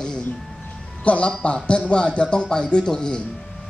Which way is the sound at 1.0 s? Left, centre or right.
Left.